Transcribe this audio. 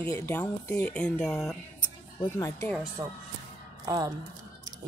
Get down with it and with my therapist. So.